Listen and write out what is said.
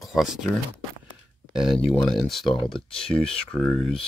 cluster, and you want to install the two screws.